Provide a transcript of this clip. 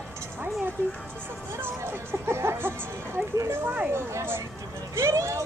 Hi, Nancy. Just a little. I'm doing fine. Did he?